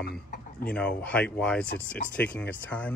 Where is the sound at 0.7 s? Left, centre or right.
Centre.